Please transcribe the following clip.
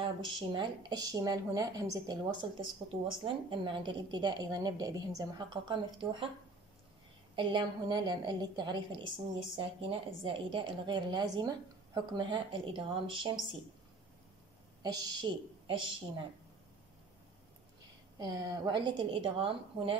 الشمال. الشمال هنا همزة الوصل تسقط وصلا، أما عند الابتداء أيضا نبدأ بهمزة محققة مفتوحة. اللام هنا لام ال للتعريف الاسمية الساكنة الزائدة الغير لازمة، حكمها الإدغام الشمسي. الشي الشمال. وعلة الإدغام هنا.